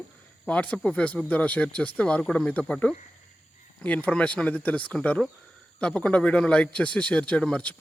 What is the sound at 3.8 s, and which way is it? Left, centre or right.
Speech, left.